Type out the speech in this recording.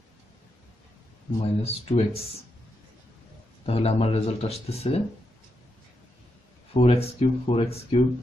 Minus 2x। তাহলে আমার result আসতেছে 4x cube 4x cube।